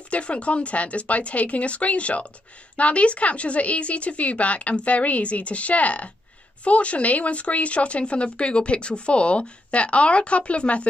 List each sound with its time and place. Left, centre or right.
0.1 s speech: left